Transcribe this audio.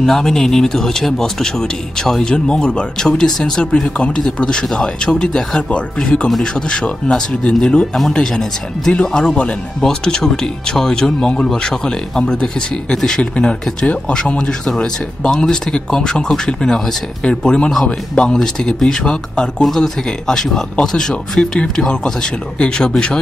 না মেনেই নির্মিত হয়েছে বস্ত্র ছবিটি। 6 জুন মঙ্গলবার ছবিটি সেন্সর প্রিভিউ কমিটিতে প্রদর্শিত হয়। ছবিটি দেখার পর প্রিভিউ কমিটির সদস্য নাসিরুদ্দিন দিলু এমনটাই জানিয়েছেন। দিলু আরও বলেন, বস্ত্র ছবিটি 6 জুন মঙ্গলবার সকালে আমরা দেখেছি। এতে শিল্পী নেওয়ার ক্ষেত্রে অসামঞ্জস্যতা রয়েছে। বাংলাদেশ থেকে কম সংখ্যক শিল্পী নেওয়া হয়েছে। এর পরিমাণ হবে বাংলাদেশ থেকে 20 ভাগ আর কলকাতা থেকে 80 ভাগ, অথচ 50-50 হওয়ার কথা ছিল। এইসব বিষয়।